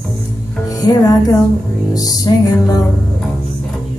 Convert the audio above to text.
Here I go, singing low.